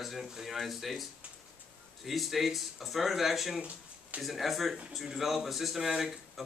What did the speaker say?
President of the United States. So he states, affirmative action is an effort to develop a systematic